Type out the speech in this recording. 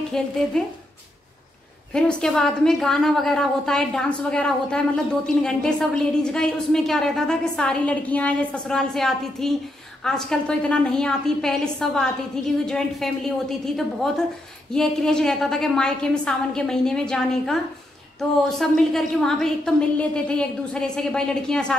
खेलते थे। फिर उसके बाद में गाना वगैरह होता है, डांस वगैरह होता है, मतलब 2-3 घंटे सब लेडीज का ही। उसमें क्या रहता था कि सारी लड़कियां जैसे ससुराल से आती थी, आजकल तो इतना नहीं आती, पहले सब आती थी क्योंकि जॉइंट फैमिली होती थी, तो बहुत ये क्रेज रहता था कि मायके में सावन के महीने में जाने का। तो सब मिल करके वहाँ पे एक तो मिल लेते थे एक दूसरे से कि भाई लड़कियां साथ।